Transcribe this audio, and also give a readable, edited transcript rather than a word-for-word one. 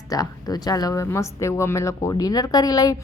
તો ચાલો, હવે મસ્ત એવું અમે લોકો ડિનર કરી લઈ.